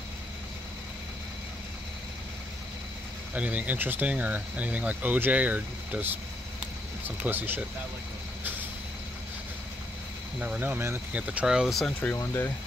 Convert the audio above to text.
Anything interesting or anything like OJ or just some pussy shit? Not like OJ. You never know, man. They can get the trial of the century one day.